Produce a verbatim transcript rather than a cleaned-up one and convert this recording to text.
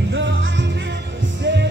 No, I never said.